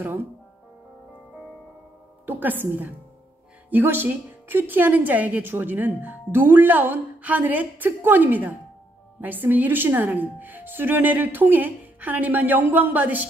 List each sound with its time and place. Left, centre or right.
0.0 s a woman's voice: right
2.2 s a woman's voice: right